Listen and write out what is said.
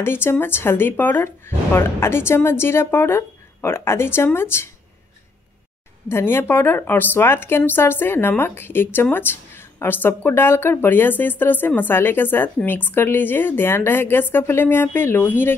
आधी चम्मच हल्दी पाउडर और आधी चम्मच जीरा पाउडर और आधी चम्मच धनिया पाउडर और स्वाद के अनुसार से नमक 1 चम्मच। और सबको डालकर बढ़िया से इस तरह से मसाले के साथ मिक्स कर लीजिए। ध्यान रहे गैस का फ्लेम यहाँ पे लो ही।